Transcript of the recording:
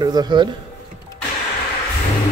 Under the hood.